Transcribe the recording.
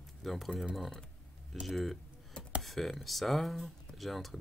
Donc premièrement, je ferme ça, j'entre.